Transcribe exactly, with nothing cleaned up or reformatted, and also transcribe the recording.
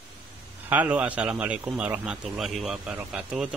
Halo, assalamualaikum warahmatullahi wabarakatuh.